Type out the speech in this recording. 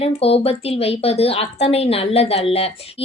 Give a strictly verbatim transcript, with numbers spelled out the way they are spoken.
கோபத்தில் வைப்பது அத்தனை நல்லதல்ல.